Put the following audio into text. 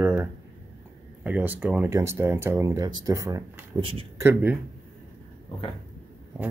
I guess, going against that and telling me that's different, which could be. Okay.